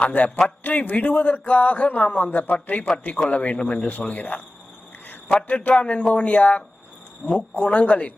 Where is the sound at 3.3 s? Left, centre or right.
Left.